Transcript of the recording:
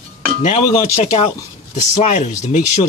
Now we're going to check out the sliders to make sure